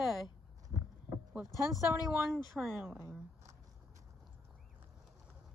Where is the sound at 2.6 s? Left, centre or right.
Centre.